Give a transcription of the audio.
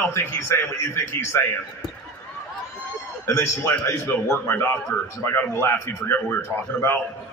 Don't think he's saying what you think he's saying. And then she went, I used to be able to work my doctor, because if I got him to laugh, he'd forget what we were talking about.